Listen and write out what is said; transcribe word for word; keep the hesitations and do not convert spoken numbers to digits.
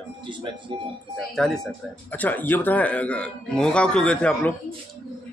तीस पैंतीस नहीं। चालीस है। अच्छा, ये बताएं, मोहगांव क्यों गए थे आप लोग?